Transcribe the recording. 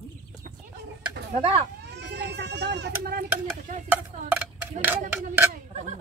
Baga! Kasi may isa ko doon kasi marami kami nito church. Si Pastor. Pinamigay na pinamigay.